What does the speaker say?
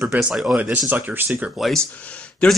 pissed, like, oh, this is like your secret place. There's